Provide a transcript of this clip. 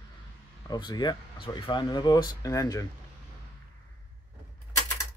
Obviously, yeah, that's what you find in a bus, an engine.